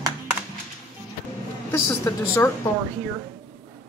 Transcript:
This is the dessert bar here.